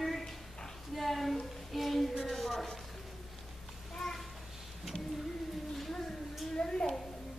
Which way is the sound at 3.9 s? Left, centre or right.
Centre.